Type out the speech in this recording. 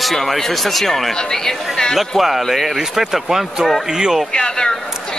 Manifestazione, la quale, rispetto a quanto io